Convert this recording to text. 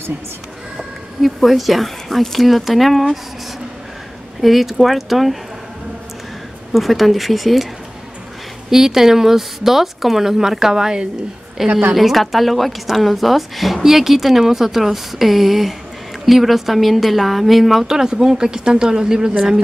Y pues ya, aquí lo tenemos. Edith Wharton. No fue tan difícil. Y tenemos dos, como nos marcaba el catálogo. Aquí están los dos. Y aquí tenemos otros libros también de la misma autora. Supongo que aquí están todos los libros de la misma.